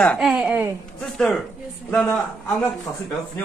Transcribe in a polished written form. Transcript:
Sister, lana anga sasü pe tsüni.